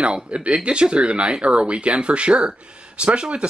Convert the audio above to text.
It gets you through the night or a weekend for sure. Especially with the